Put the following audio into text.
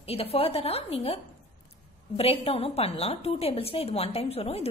இதை ஃபர்தராக நீங்கள் பிரேக் டவுனும் பண்ணலாம். 2 டேபிள்ஸில் இது 1 டைம்ஸ் வரும், இது.